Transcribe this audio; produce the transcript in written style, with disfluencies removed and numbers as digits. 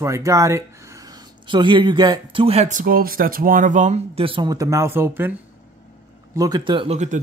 Why I got it. So here you get two head sculpts. That's one of them. This one with the mouth open. Look at the